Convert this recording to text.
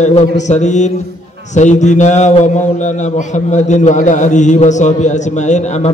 Wal mursalin Sayyidina wa maulana Muhammadin wa ala alihi wa sahbihi ajmain. Amma.